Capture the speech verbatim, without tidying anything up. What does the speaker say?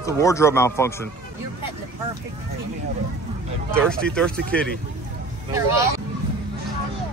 It's a wardrobe malfunction. You're petting the perfect kitty. Thirsty, thirsty kitty. They're all.